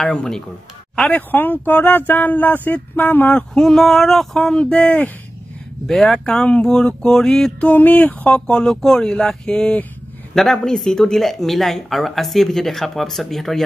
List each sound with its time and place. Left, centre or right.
0.0 s speech: centre
1.1 s speech: left
3.5 s speech: centre
5.9 s speech: centre
7.6 s speech: left
8.5 s speech: centre